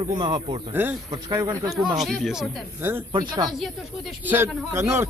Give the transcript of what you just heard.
Kërku me hap portën? Për çka ju kanë kërku me hap? Pjesën. Për çka? Se kanë.